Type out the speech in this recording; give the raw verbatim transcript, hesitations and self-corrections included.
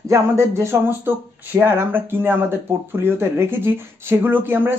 যে আমাদের যে সমস্ত শেয়ার আমরা কিনে আমাদের পোর্টফোলিওতে রেখেছি সেগুলো কি আমরা